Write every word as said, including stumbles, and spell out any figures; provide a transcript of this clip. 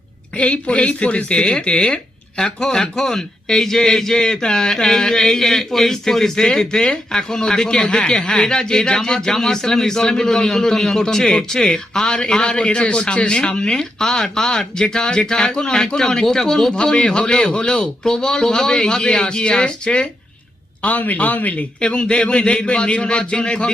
এই পরিস্থিতিতে এখন এখন এই যে এই যে এই এই পরিস্থিতিতে এখন ওদিকে হ্যাঁ এরা যে জামাত জামাত ইসলামী ইসলামী দলগুলো নিয়ন্ত্রণ করছে, আর এরা করছে সামনে, আর আর যেটা যেটা এখন অনেকটা গোপন ভাবে হলেও হলেও প্রবল ভাবে এগিয়ে আসছে আওয়ামী লীগ। আওয়ামী লীগ এবং দেখবেন নির্বাচনের।